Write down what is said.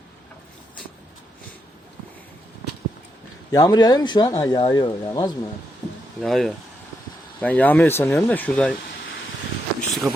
Yağmur yağıyor mu şu an? Ha yağıyor. Yağmaz mı? Yağıyor. Ben yağmıyor sanıyorum da şurada üstü kapalı.